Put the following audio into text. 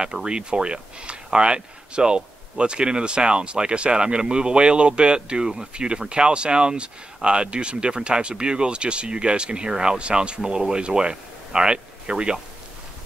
Of reed for you. All right, so let's get into the sounds. Like I said, I'm going to move away a little bit, do a few different cow sounds, do some different types of bugles, just so you guys can hear how it sounds from a little ways away. All right, here we go.